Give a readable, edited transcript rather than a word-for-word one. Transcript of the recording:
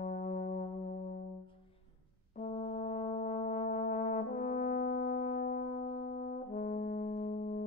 (no speech)